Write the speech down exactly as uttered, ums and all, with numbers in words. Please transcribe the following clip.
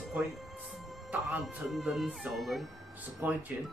块，大成人小人十块钱。